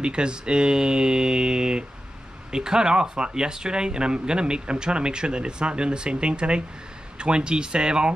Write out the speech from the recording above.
Because it cut off yesterday, and I'm trying to make sure that it's not doing the same thing today. 27.